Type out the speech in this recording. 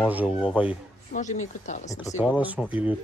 Može u ovaj Može i mikrotalasnu. Mikrotalasnu ili u